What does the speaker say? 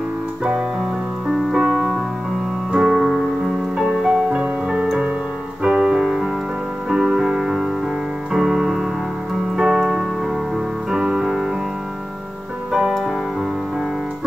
(no speech)